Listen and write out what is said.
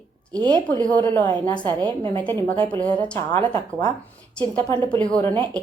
ఏ పులిహోరలో అయినా సరే మేమైతే నిమ్మకాయ పులిహోర చాలా తక్కువ, చింతపండు పులిహోరనే.